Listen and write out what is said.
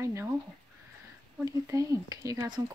I know. What do you think? You got some